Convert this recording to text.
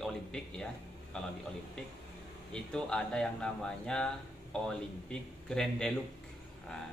Olimpik ya, kalau di Olimpik itu ada yang namanya Olympic Grand Deluxe. Nah,